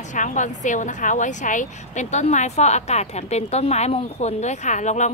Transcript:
ช้างบอนเซลนะคะ ไว้ใช้เป็นต้นไม้ฟอกอากาศแถมเป็นต้นไม้มงคลด้วยค่ะลอง